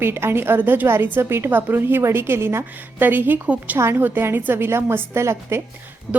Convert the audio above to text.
पीठ आणि अर्ध ज्वारीचं पीठ वापरून ही वडी केली ना तरीही खूप छान होते आणि चवीला मस्त लागते.